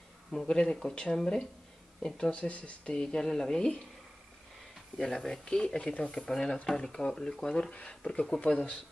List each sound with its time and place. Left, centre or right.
0.3 s speech: centre
2.3 s speech: left; by 3.7 s centre
4.9 s speech: centre; by 8.7 s left